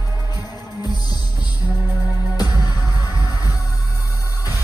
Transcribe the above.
Can you stay?